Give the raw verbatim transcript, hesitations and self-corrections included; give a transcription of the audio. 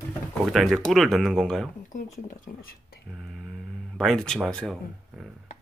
거기다 이제 꿀을 넣는 건가요? 꿀 좀 더 주면 좋대. 음, 많이 넣지 마세요. 음.